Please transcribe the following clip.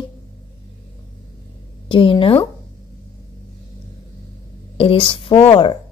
Do you know? It is 4.